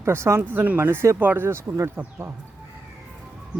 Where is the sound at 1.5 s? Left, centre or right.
Right.